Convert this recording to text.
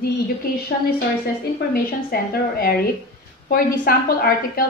The Education Resources Information Center, or ERIC, for the sample article.